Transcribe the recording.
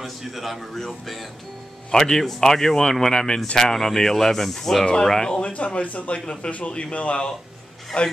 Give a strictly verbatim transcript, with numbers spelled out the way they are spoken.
Promise you that I'm a real band. I'll get I'll get one when I'm in town on the eleventh, though, right? One time, The only time I sent like an official email out, I.